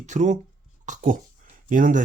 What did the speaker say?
밑으로 갔고 얘는.